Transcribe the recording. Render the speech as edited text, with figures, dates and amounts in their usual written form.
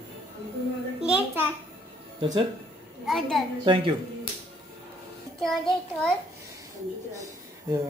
Yes, sir. That's it? Thank you. Yeah.